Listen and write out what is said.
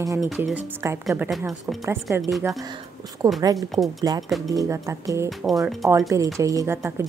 हैं, नीचे जो सब्सक्राइब का बटन है उसको प्रेस कर दिएगा, उसको रेड को ब्लैक कर दिएगा ताकि और ऑल पे ले जाइएगा ताकि।